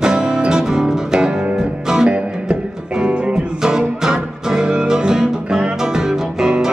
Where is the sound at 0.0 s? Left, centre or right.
Centre.